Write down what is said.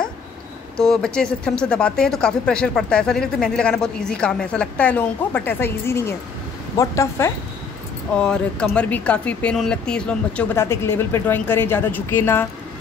तो बच्चे इसे थंब से दबाते हैं तो काफ़ी प्रेशर पड़ता है। ऐसा नहीं लगता मेहंदी लगाना बहुत ईजी काम है, ऐसा लगता है लोगों को, बट ऐसा ईजी नहीं है, बहुत टफ है। और कमर भी काफ़ी पेन होने लगती है, इसलिए हम बच्चों को बताते हैं कि लेवल पे ड्राइंग करें, ज़्यादा झुके ना।